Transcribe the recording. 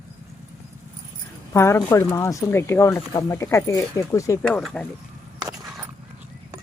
Form కోడి మాంసం గట్టిగా ఉండదు కాబట్టి కతి ఎక్కువసేపే ఉడకాలి.